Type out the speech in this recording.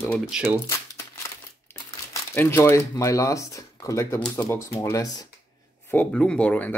A little bit chill. Enjoy my last collector booster box, more or less, for Bloomburrow, and